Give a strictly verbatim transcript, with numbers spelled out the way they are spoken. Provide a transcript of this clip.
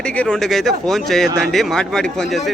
ఒకటికి రెండుకి అయితే ఫోన్ చేయొద్దండి. మాటి మాటికి ఫోన్ చేసి.